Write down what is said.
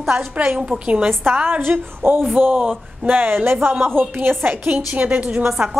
Vontade para ir um pouquinho mais tarde, ou vou, né, levar uma roupinha quentinha dentro de uma sacola.